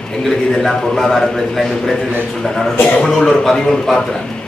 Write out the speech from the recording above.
எங்களுக்கு இதெல்லாம் பொருளாதார பிரச்சனை, இந்த பிரச்சனை சொல்ல நான் முகநூல் ஒரு பதிவு ஒன்று பார்த்தேன்.